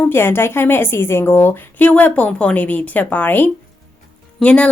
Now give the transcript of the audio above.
ပြန်တိုက်ခိုက်မဲ့အစီအစဉ်ကိုလျှို့ဝှက်ပုံဖော်နေပြီဖြစ်ပါတယ်။ညနေ